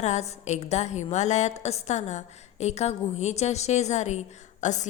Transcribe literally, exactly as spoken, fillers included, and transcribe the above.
महाराज एकदा हिमालयात असताना एका गुहेच्या शेजारी असलेल्या.